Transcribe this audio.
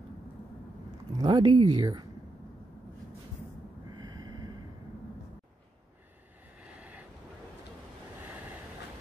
A lot easier.